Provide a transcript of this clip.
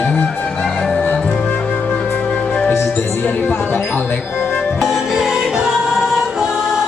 Nah, ini dari Bapak Alek.